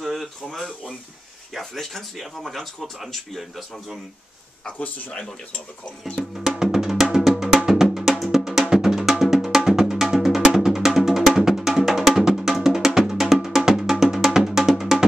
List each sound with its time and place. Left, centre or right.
0.0 s a sound: centre
1.6 s speech: centre
4.7 s speech: left
6.2 s music: centre